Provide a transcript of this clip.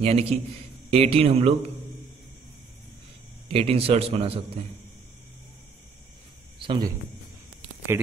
यानी कि 18 हम लोग 18 शर्ट्स बना सकते हैं, समझे। 18।